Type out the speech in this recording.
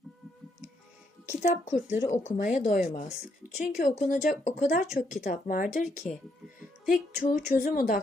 Kitap kurtları okumaya doymaz. Çünkü okunacak o kadar çok kitap vardır ki. Pek çoğu çözüm odaklı.